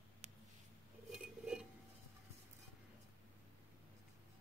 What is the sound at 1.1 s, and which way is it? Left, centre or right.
Dishes, centre.